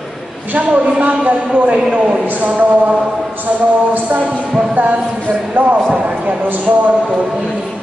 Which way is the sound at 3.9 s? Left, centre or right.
Right.